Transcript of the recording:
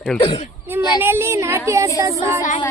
ನಿಮ್ಮ ಮನೆಯಲ್ಲಿ ನಾಟಿ ಹಸ.